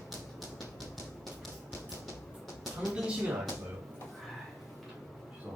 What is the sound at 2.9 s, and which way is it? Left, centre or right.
Speech, centre.